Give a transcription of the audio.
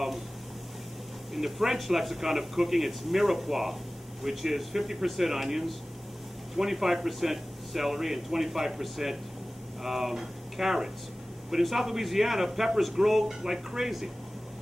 In the French lexicon of cooking, it's mirepoix, which is 50% onions, 25% celery, and 25% carrots. But in South Louisiana, peppers grow like crazy.